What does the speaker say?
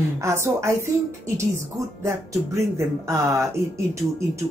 So I think it is good that to bring them into.